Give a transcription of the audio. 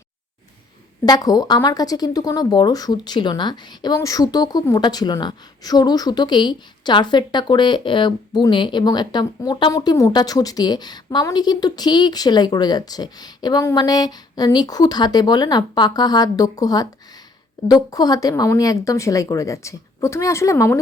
দেখো, আমার কাছে কিন্তু কোনো বড় সুত ছিল না এবং সুতো খুব মোটা ছিল না। সরু সুতোকেই চার ফেটটা করে বুনে এবং একটা মোটামুটি মোটা ছুঁচ দিয়ে মামুনি কিন্তু ঠিক সেলাই করে যাচ্ছে এবং মানে নিখুঁত হাতে, বলে না পাকা হাত দক্ষ হাত, দক্ষ হাতে মামুনি একদম সেলাই করে যাচ্ছে। প্রথমে আসলে মামুনি।